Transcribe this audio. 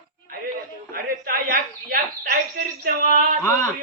अरे अरे, ता या या काय करीत तेव्हा. हा.